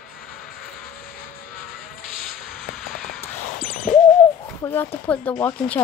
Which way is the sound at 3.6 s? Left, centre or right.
Left.